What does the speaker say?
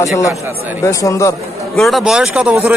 মাশাআল্লাহ, বেশ সুন্দর। গরুটা বয়স কত বছর?